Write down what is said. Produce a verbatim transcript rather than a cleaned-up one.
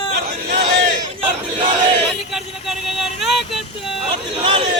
మల్లికార్జున ఖర్గే గారి నాయకత్వం.